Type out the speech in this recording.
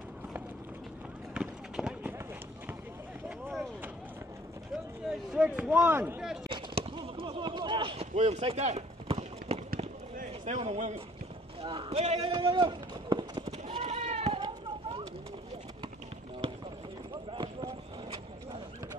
6-1. Williams, take that. Stay on him, Williams.